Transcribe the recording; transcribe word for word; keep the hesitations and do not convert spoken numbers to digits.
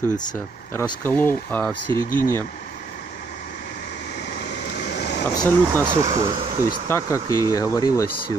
Расколол, а в середине абсолютно сухой. То есть так, как и говорилось.